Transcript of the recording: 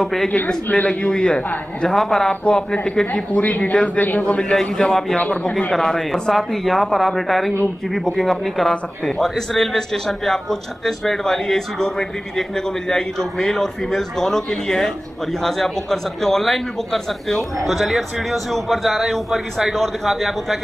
पे एक एक डिस्प्ले लगी हुई है, जहां पर आपको अपने टिकट की पूरी डिटेल्स देखने को मिल जाएगी जब आप यहां पर बुकिंग करा रहे हैं। और साथ ही यहां पर आप रिटायरिंग रूम की भी बुकिंग अपनी करा सकते हैं। और इस रेलवे स्टेशन पे आपको 36 बेड वाली एसी डोरमेट्री भी देखने को मिल जाएगी, जो मेल और फीमेल्स दोनों के लिए है। और यहाँ से आप बुक कर सकते हो, ऑनलाइन भी बुक कर सकते हो। तो चलिए अब सीढ़ियों से ऊपर जा रहे हैं, ऊपर की साइड और दिखाते हैं आपको क्या।